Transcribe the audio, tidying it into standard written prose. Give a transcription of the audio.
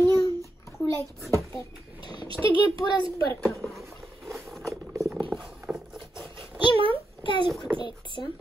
Колекциите. Ще ги поразбъркам малко. Имам тази колекция.